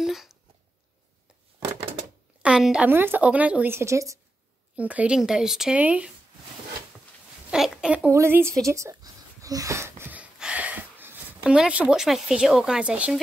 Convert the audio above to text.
And I'm going to have to organise all these fidgets, including those two. Like, all of these fidgets. I'm going to have to watch my fidget organisation.